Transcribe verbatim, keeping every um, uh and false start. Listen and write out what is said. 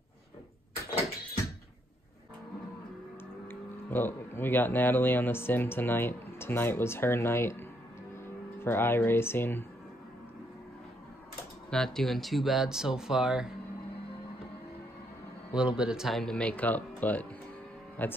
Well, we got Natalie on the sim tonight. Tonight was her night for iRacing. Not doing too bad so far. A little bit of time to make up, but that's